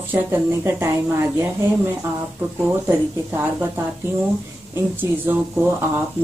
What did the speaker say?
करने का टाइम आ गया है। मैं आपको तरीक़ेकार बताती हूँ। इन चीज़ों को आप।